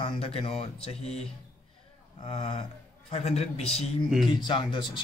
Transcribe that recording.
ꯀꯩꯅꯣ ꯆꯍꯤ 500 BC ꯃꯨꯛꯀꯤ ꯆꯥꯡꯗ।